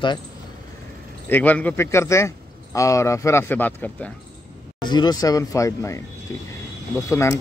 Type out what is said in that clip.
है। एक बार इनको पिक करते हैं और फिर आपसे बात करते हैं। 0759, ठीक है दोस्तों, मैम।